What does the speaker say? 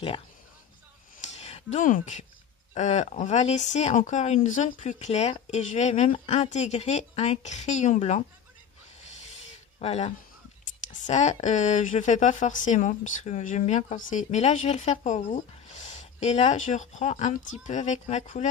Clair. Donc, on va laisser encore une zone plus claire et je vais même intégrer un crayon blanc. Voilà. Ça, je le fais pas forcément parce que j'aime bien quand c'est... Mais là, je vais le faire pour vous. Et là, je reprends un petit peu avec ma couleur.